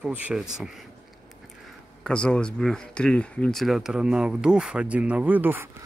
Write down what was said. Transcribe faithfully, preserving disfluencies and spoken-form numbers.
Получается. Казалось бы, три вентилятора на вдув, один на выдув.